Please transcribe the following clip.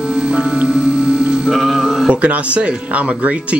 What can I say? I'm a great teacher.